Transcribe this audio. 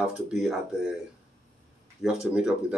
You have to meet up with them.